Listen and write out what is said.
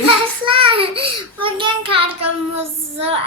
Arkadaşlar, bugün kargomuzu.